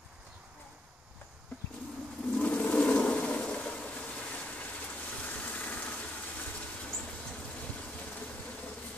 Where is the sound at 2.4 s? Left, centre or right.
Left.